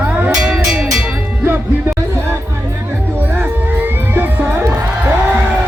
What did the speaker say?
ยกที่หนึ่ง ยังอยู่นะ ยกสองโอ้